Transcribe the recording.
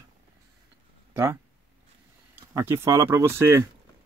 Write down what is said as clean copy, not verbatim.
Tá? Aqui fala para você.